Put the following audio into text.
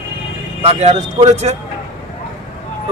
তাকে অ্যারেস্ট করেছে।